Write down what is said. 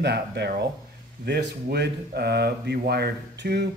That barrel, this would be wired to